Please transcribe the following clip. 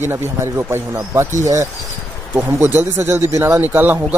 लेकिन अभी हमारी रोपाई होना बाकी है, तो हमको जल्दी से जल्दी बिनाड़ा निकालना होगा।